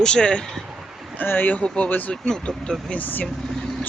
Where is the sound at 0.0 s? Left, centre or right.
Left.